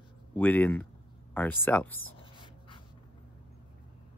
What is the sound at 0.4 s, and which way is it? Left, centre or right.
Speech, centre.